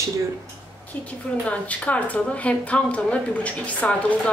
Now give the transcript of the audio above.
Pişiriyorum. Keki fırından çıkartalı hem tam tamına 1,5-2 saat oldu.